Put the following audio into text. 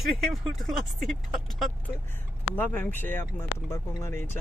Direğe vurdu, lastiği patlattı. Vallahi ben bir şey yapmadım. Bak onlar heyecan.